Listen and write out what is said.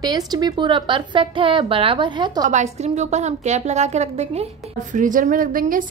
Test भी पूरा perfect है, बराबर है। तो अब आइसक्रीम के ऊपर हम कैप लगा के रख देंगे और फ्रीजर में रख देंगे।